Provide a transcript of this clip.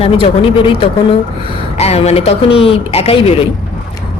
আমি যখনই বেরোই তখনও মানে তখনই একাই বেরোই।